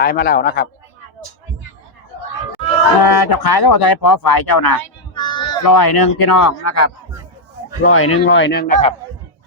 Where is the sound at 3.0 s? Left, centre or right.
Left.